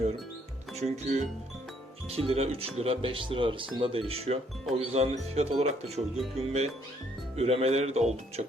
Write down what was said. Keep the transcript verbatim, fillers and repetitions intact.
Çünkü iki lira, üç lira, beş lira arasında değişiyor. O yüzden de fiyat olarak da çok uygun ve üremeleri de oldukça.